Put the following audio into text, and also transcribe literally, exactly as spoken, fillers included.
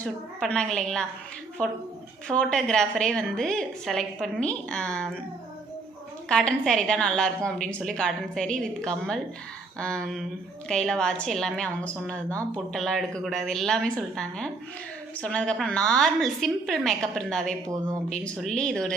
Shoot பண்ணாங்க இல்லைங்களா, ஃபோ ஃபோட்டோகிராஃபரே வந்து செலக்ட் பண்ணி காட்டன் saree தான் நல்லாயிருக்கும் அப்படின்னு சொல்லி cotton saree with கம்மல், கையில் வாட்ச் எல்லாமே அவங்க சொன்னது தான். பொட்டெல்லாம் எடுக்கக்கூடாது எல்லாமே சொல்லிட்டாங்க. சொன்னதுக்கப்புறம் normal simple makeup இருந்தாவே போதும் அப்படின்னு சொல்லி இது ஒரு.